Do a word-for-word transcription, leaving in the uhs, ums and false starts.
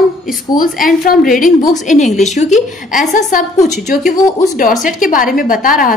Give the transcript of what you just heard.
Schools and from reading books in English, क्योंकि ऐसा सब कुछ जो कि वो उस डॉर्सेट के बारे में बता रहा।